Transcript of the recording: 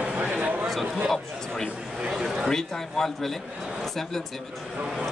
So two options for you. Real time while drilling, semblance image.